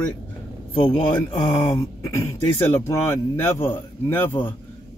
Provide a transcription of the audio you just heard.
For one, they said LeBron never, never